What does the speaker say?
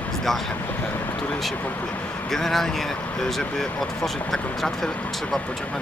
Z dachem, który się pompuje. Generalnie, żeby otworzyć taką tratwę, trzeba pociągnąć.